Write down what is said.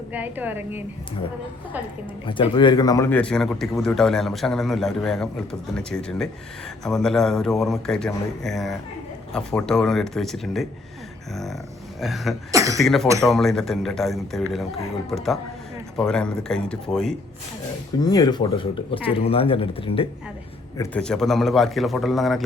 സുഖമായിട്ട് ഉറങ്ങേനെ. കളിക്കുന്നുണ്ട്. ചിലപ്പോൾ വിചാരിക്കും, നമ്മളും വിചാരിച്ചു ഇങ്ങനെ കുട്ടിക്ക് ബുദ്ധിമുട്ടാവില്ല, പക്ഷെ അങ്ങനെയൊന്നുമില്ല. അവർ വേഗം എളുപ്പത്തിൽ തന്നെ ചെയ്തിട്ടുണ്ട്. അപ്പോൾ എന്തായാലും ഒരു ഓർമ്മക്കായിട്ട് നമ്മൾ ആ ഫോട്ടോ എടുത്ത് വെച്ചിട്ടുണ്ട്. ഋത്തിക്കിന്റെ ഫോട്ടോ നമ്മൾ ഇതിന്റെ അകത്ത് ഉണ്ട് കേട്ടോ. ഇന്നത്തെ വീഡിയോ നമുക്ക് ഉൾപ്പെടുത്താം. അപ്പോൾ അവരങ്ങനെ ഇത് കഴിഞ്ഞിട്ട് പോയി. കുഞ്ഞൊരു ഫോട്ടോഷൂട്ട് കുറച്ച് ഒരു മൂന്നാലഞ്ചെണ്ണം എടുത്തിട്ടുണ്ട്, എടുത്ത് വെച്ചു. അപ്പോൾ നമ്മൾ ബാക്കിയുള്ള ഫോട്ടോയിലൊന്നും അങ്ങനെ.